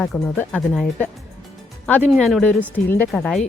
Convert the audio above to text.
ഉണ്ടാക്കുന്നത്. അതിനായിട്ട് ആദ്യം ഞാനിവിടെ ഒരു സ്റ്റീലിന്റെ കടായി